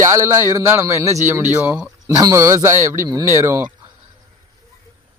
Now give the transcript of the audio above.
ஆளெல்லாம் இருந்தால் நம்ம என்ன செய்ய முடியும்? நம்ம விவசாயம் எப்படி முன்னேறும்?